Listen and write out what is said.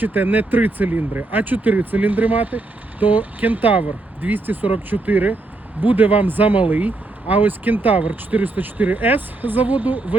Хочете не 3 циліндри, а 4 циліндри мати, то Кентавр 244 буде вам замалий. А ось Кентавр 404S заводу.